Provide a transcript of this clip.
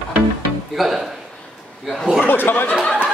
이거 하자. 이거 오, 잡아줘.